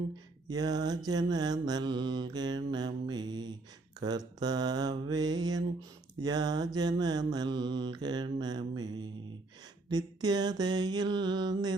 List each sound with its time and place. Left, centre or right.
0.5 s mantra: centre